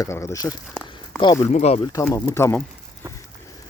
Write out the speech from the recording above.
Arkadaşlar. Kabul mü kabul, tamam mı tamam.